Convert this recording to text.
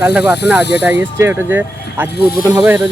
কাল ঠাকুর আসে না, আর যেটা এসছে ওটা যে আজকে উদ্বোধন হবে, সেটা।